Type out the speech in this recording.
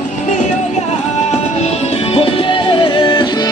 Me olhar, vou querer.